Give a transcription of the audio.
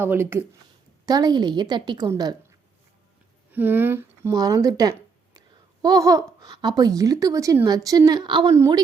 அவளுக்கு. தலையிலேயே தட்டி கொண்டாள். மறந்துட்டேன். ஓஹோ, அப்ப இழுத்து வச்சு நச்சுன்னு அவன் முடி.